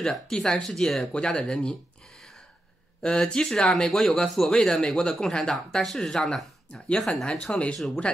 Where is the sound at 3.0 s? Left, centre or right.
Centre.